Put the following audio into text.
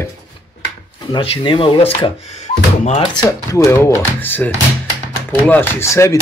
Znači nema ulaska komarca, tu je ovo se povlači sebi.